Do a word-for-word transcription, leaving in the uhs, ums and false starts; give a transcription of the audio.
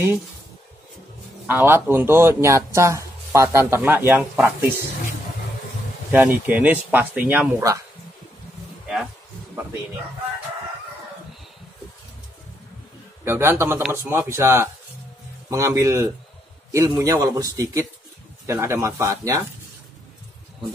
Alat untuk nyacah pakan ternak yang praktis dan higienis, pastinya murah ya, seperti ini. Mudah-mudahan teman-teman semua bisa mengambil ilmunya walaupun sedikit dan ada manfaatnya.